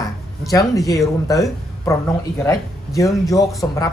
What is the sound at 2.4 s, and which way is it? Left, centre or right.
A man's voice, centre.